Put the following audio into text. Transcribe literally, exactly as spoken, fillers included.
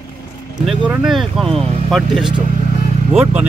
भन्ने कुरो नै कन्टेस्ट हो। भोट भने।